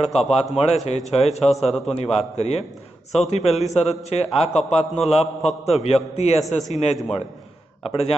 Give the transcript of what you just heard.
કપાત મળે છે એ છ છ શરતોની વાત કરીએ. સૌથી પહેલી શરત છે, આ કપાતનો લાભ ફક્ત વ્યક્તિ એસએસસીને જ મળે. આપણે.